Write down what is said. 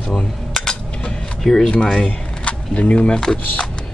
Here is the new Mefferts.